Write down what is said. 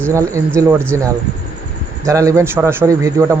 Original, engine original. যারা নেবেন সরাসরি ভিডিওটা।